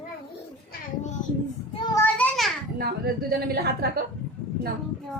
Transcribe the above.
তুমি বলো না। না, দুজনে মিলে হাত রাখো। না।